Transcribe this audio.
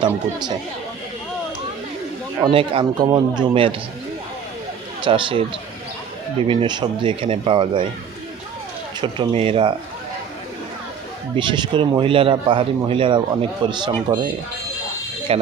দাম করছে। অনেক আনকমন জুমের চাষের বিভিন্ন সবজি এখানে পাওয়া যায়। ছোট মেয়েরা, বিশেষ করে মহিলারা, পাহাড়ি মহিলারা অনেক পরিশ্রম করে।